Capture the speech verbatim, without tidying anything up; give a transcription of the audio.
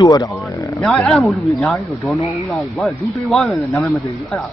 လိုအပ်တာပဲ အများကြီးအဲ့ဒါမို့လူတွေအများကြီးတော့ဒေါ်နော်ဦးလားဘာလူတွေဝါရင်နာမည်မသိဘူးအဲ့ဒါ။